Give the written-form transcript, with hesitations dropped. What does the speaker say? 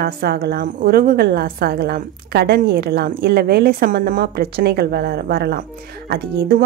Loss ஆகலாம், உறவுகள் loss ஆகலாம், கடன் ஏறலாம், இல்லை வேலை சம்பந்தமாக பிரச்சனைகள் வரலாம். அது எதுவாக.